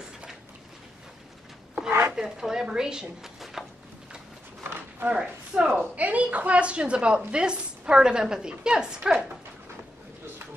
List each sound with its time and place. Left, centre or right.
1.9 s chopping: right
2.1 s speech: centre
4.6 s a sound: right
5.1 s a woman's voice: centre